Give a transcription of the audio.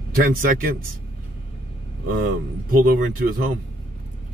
10 seconds, pulled over into his home.